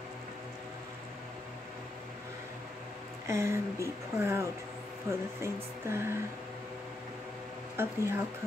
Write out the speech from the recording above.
And be proud for the things that of the outcome.